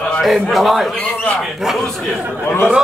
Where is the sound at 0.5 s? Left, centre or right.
Centre.